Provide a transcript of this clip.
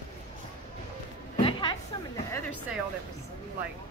They had some in the other sale that was like